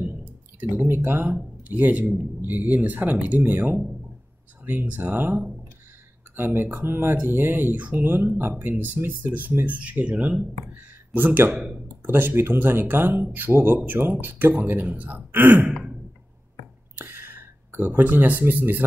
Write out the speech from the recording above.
이때 누굽니까? 이게 지금 여기 있는 사람 이름이에요. 선행사. 그 다음에 컴마 뒤에 이 who는 앞에 있는 스미스를 수식해주는 무슨 격? 보다시피 동사니까 주어가 없죠. 주격 관계대명사. 그 버지니아 스미스인데 이 사람.